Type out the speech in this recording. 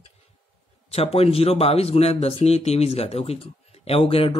6.022 ગુણ્યા 10ની 23 ઘાત, એવું કંઈક એવોગેડ્રો.